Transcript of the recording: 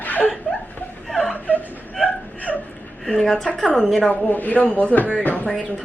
언니가 착한 언니라고 이런 모습을 영상에 좀.